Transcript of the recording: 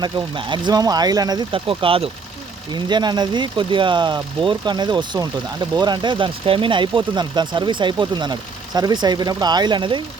మనకు maximum oil అనేది తక్కువ కాదు. ఇంజన్ అనేది కొద్దిగా బోర్కు అనేది వస్తూ ఉంటుంది. అంటే బోర్ అంటే దాని స్టెమినా అయిపోతుంది అన్నట్టు, దాని సర్వీస్ అయిపోతుంది అన్నట్టు. సర్వీస్ అయిపోయినప్పుడు ఆయిల్ అనేది.